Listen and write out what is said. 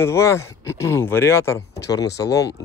2, вариатор, черный салон,